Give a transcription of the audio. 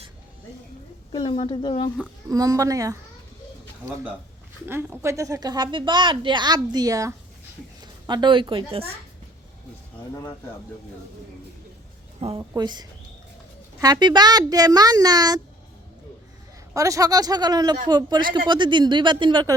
কেলে মাটি দেব মম বানাইয়া। খালাদা। কইতাছে হ্যাপি বার্থডে আপ দিয়া, ওটা ওই কইতাছে। ও কইছে হ্যাপি বার্থডে মান্নাত। ওরা সকাল সকাল হলো পরিষ্কার প্রতিদিন দুইবার তিনবার করে।